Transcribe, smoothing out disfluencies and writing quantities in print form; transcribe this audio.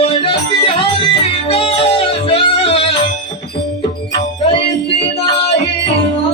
आवडती हरिदास. तैसी नाही.